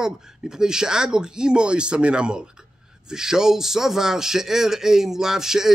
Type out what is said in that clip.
מפני שאגוג אימו איסו מן עמלק. ושאול סובר שאר אם לאו שאר.